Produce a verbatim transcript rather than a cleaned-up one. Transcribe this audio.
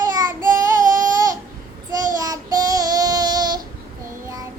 ചെയ്യട്ടെ, ചെയ്യട്ടെ.